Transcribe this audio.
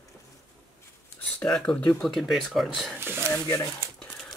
Stack of duplicate base cards that I am getting.